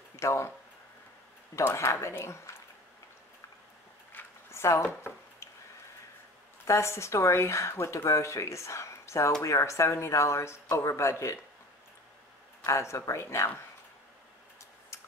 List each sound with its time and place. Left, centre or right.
0.1 s speech: left
1.5 s speech: left
4.5 s a sound: left
6.6 s speech: left
12.6 s speech: left